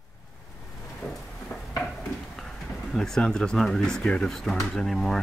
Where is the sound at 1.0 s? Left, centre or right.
Centre.